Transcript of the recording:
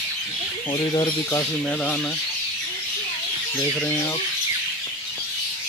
और इधर भी काफ़ी मैदान है, देख रहे हैं आप।